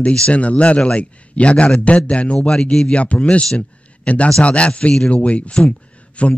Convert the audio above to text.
They sent a letter like, y'all gotta dead that. Nobody gave y'all permission. And that's how that faded away. From.